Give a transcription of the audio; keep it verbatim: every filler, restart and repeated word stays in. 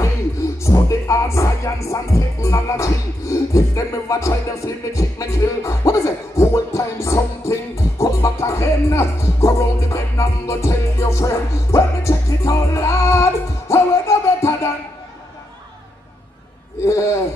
Me. Study art, science and technology. If them ever try, them feel me kick me kill. What is it? Whole time something come back again. Go round the bend and go tell your friend. When me check it out, lad, I we no better than. Yeah.